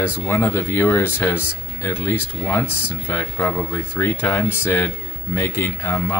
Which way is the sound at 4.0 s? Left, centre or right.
Left.